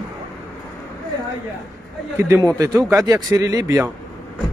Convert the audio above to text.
كي démontيتو قاعد ياكسيري لي bien.